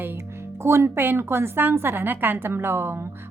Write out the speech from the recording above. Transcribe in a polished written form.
คุณเป็นคนสร้างสถานการณ์จำลอง